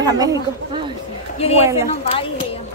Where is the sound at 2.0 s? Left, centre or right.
Centre.